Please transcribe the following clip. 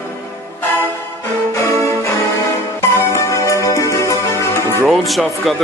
Und Rones schafft gerade.